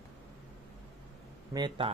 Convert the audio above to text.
Mettā.